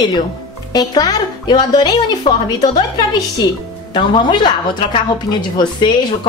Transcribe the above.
É claro, eu adorei o uniforme e tô doido pra vestir. Então vamos lá, vou trocar a roupinha de vocês, vou